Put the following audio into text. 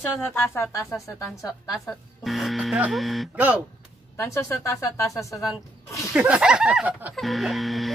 Sa tasa, tasa sa tanso, tasa. Go! Tanso sa tasa, tasa sa tanso.